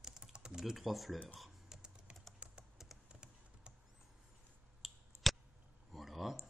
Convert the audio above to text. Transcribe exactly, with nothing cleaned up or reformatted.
Deux, trois fleurs. Voilà.